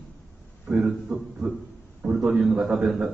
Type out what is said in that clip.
プルトニウム型